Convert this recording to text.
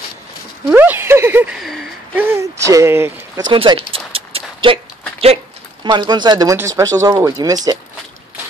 Jake, let's go inside. Jake, Jake, come on, let's go inside. The winter special's over with. You missed it.